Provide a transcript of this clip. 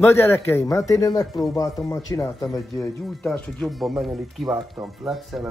Na gyerekeim, hát én megpróbáltam, már csináltam egy gyújtást, hogy jobban menjen, itt kivágtam flexen.